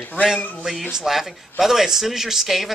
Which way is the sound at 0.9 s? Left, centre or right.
Centre.